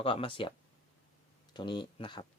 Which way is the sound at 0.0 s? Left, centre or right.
Centre.